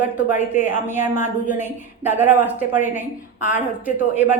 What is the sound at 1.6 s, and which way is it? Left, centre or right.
Speech, centre.